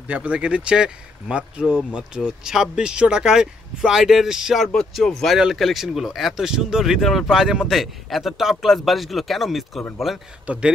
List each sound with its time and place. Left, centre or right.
0.1 s speech: right; by 4.6 s centre
4.9 s speech: centre
10.4 s speech: right